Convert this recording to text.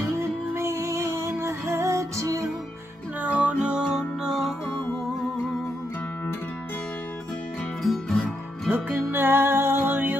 Didn't mean to hurt you, no, no, no. Looking out your